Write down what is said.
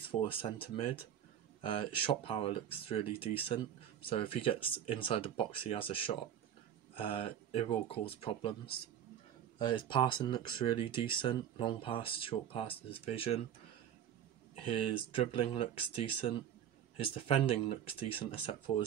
For a centre mid. Shot power looks really decent, so if he gets inside the box he has a shot. It will cause problems. His passing looks really decent, long pass, short pass, his vision. His dribbling looks decent. His defending looks decent except for